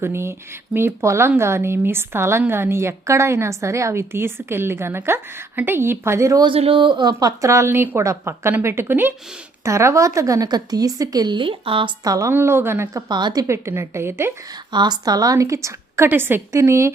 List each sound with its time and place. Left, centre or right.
0.0 s a woman's voice: right
6.4 s speech: right
7.1 s a woman's voice: right
9.6 s a woman's voice: right
10.5 s speech: right
12.0 s a woman's voice: right
12.3 s a woman's voice: right
13.1 s speech: right
13.5 s a woman's voice: right
14.7 s a woman's voice: right